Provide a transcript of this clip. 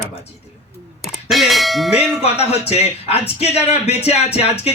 বাজিয়ে দিল। তাহলে মেন কথা হচ্ছে, আজকে যারা বেঁচে আছে, আজকে।